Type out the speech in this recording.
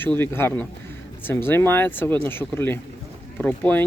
Чоловік гарно цим займається. Видно, що кролі пропоєні.